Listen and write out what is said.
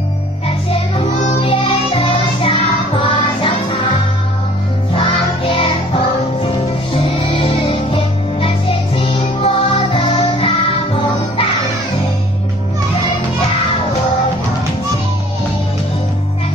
感谢路边的小花小草，窗边风景诗篇，感谢经过的大风大雨，增加我勇气。